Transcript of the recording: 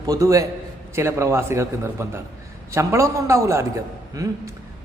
പൊതുവെ ചില പ്രവാസികൾക്ക് നിർബന്ധമാണ്. ശമ്പളമൊന്നും ഉണ്ടാവില്ല അധികം.